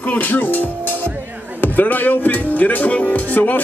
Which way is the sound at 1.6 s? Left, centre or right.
Left.